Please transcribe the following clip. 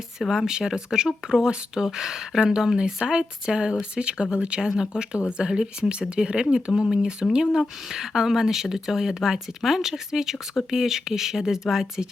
Вам ще розкажу просто рандомний сайт. Ця свічка величезна, коштувала взагалі 82 гривні, тому мені сумнівно. Але в мене ще до цього є 20 менших свічок з копійочки, ще десь 20.